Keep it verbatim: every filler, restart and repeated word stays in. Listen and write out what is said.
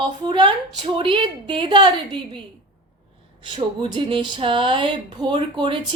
অফুরান ছড়িয়ে দেদার দিবি। সবুজ নেশায় ভোর করেছি।